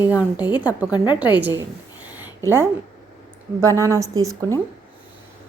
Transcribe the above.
ఉంటాయి, తప్పకుండా ట్రై చేయండి. ఇలా బనానాస్ తీసుకుని.